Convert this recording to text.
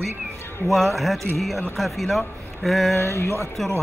وهذه القافلة يؤطرها.